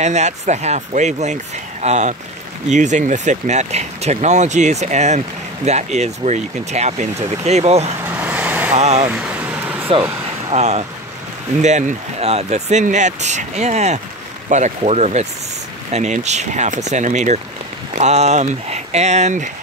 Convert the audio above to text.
And that's the half wavelength using the ThickNet technologies, and that is where you can tap into the cable. And then the thin net, yeah, about a quarter of it's an inch, half a centimeter. And